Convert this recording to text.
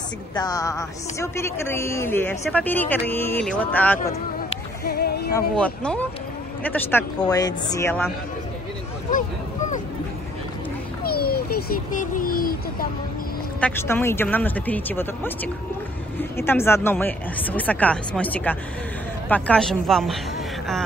Всегда все перекрыли, все поперекрыли, вот так вот. Вот, ну, это ж такое дело. Так что мы идем, нам нужно перейти вот этот мостик. И там заодно мы свысока, с мостика, покажем вам.